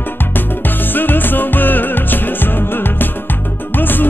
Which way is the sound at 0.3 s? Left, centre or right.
Left.